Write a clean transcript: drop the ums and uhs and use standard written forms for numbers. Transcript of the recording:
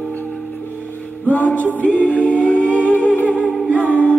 What you feel now.